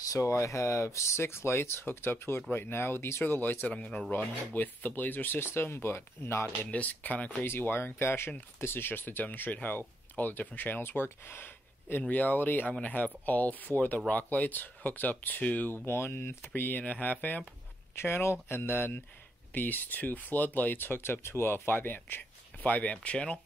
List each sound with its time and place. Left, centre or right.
0.1 s speech: left
3.7 s speech: left
4.1 s speech: left
5.4 s speech: left
6.4 s speech: left
7.7 s speech: left
12.0 s speech: left
15.7 s speech: left
16.8 s speech: left
17.9 s speech: left
19.5 s speech: left